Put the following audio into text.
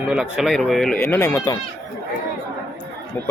2,20,000. ఎన్ని ఉన్నాయి మొత్తం?